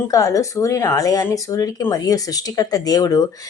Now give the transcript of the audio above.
ఇంకాలు సూర్యుని ఆలయాన్ని సూర్యుడికి మరియు సృష్టికర్త దేవుడు.